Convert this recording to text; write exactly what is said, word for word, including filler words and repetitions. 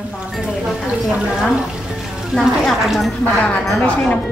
ร้อนไปเลยนะคะเตรียมน้ำ น้ำที่อาบเป็นน้ำธรรมดานะไม่ใช่น้ำ